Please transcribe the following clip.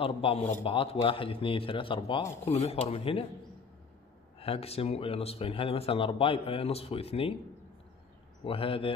أربع مربعات، 1 2 3 4، كل محور من هنا هقسمه إلى نصفين. هذا مثلا 4 يبقى نصفه 2، وهذا.